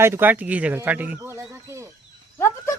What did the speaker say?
काय तू काढते की ह्याच्याकडे काढते की. बोला जा की. बापू.